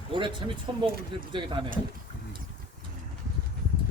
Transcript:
올해 참이 처음 먹어보는데 무지하게 다네.